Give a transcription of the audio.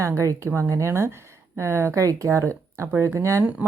ഞാൻ കഴിക്കും. അങ്ങനെയാണ് കഴിക്കാറ്. അപ്പോഴേക്കും ഞാൻ.